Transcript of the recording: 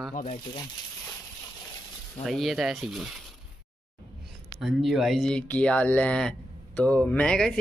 वहाँ बैठ चुका हूँ। भाई ये तो ऐसे ही है। हाँ जी भाई जी, की हाल है? तो मैं गाइस।